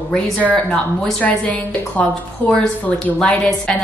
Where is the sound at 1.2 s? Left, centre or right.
Centre.